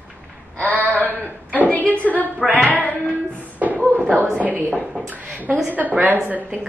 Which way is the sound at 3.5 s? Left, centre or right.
Right.